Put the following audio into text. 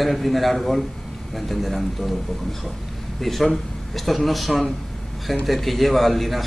El primer árbol lo entenderán todo un poco mejor. Es decir, estos no son gente que lleva al linaje.